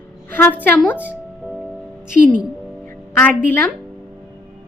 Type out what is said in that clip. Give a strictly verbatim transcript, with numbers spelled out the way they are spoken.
Half চামচ চিনি, আর দিলাম।